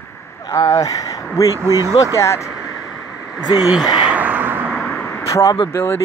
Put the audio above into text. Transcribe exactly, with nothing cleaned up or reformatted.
Uh, we, we look at the probability.